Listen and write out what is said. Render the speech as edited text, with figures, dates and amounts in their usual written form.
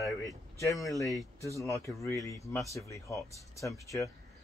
It generally doesn't like a really massively hot temperature.